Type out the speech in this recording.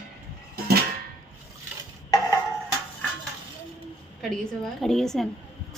కడిగేసావా? కడిగేసాను.